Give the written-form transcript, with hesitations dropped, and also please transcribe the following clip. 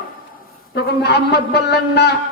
তখন মুহাম্মদ বললেন, না।